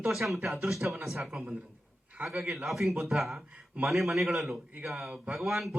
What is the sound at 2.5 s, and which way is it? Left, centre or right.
Speech, centre.